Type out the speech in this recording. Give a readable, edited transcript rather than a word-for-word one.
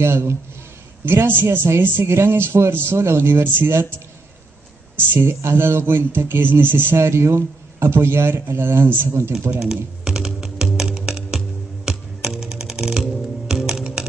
Gracias a ese gran esfuerzo, la universidad se ha dado cuenta que es necesario apoyar a la danza contemporánea.